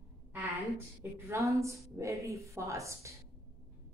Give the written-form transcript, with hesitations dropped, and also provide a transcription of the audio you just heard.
And it runs very fast.